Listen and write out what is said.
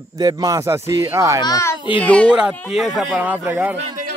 De masa así. Ay, no. Y dura, tiesa para más fregar.